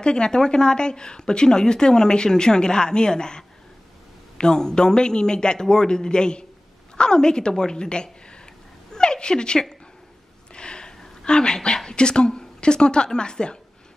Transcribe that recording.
Cooking after working all day, but you know, you still want to make sure the children get a hot meal now. Don't make me make that the word of the day. I'm going to make it the word of the day. Make sure the children. All right, well, just gonna talk to myself.